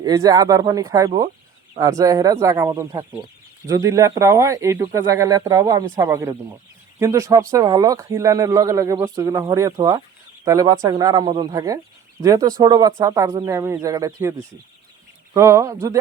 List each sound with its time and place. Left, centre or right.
0.0 s speech: centre